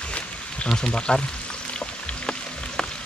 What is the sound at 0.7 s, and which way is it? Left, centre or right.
Speech, centre.